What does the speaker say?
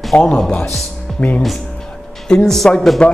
On a bus means inside the bus.